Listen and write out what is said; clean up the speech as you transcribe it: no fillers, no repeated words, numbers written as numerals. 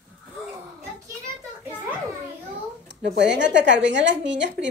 Yo quiero tocar. Lo pueden atacar. Ven a las niñas primero.